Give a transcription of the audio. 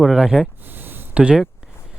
করে রাখে। তো যে।